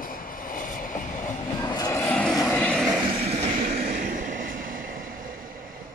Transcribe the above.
(no speech)